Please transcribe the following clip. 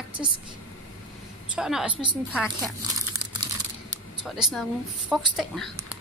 Faktisk. Jeg tror, jeg også med sådan en pakke her. Jeg tror, det er sådan nogle frugtstænger.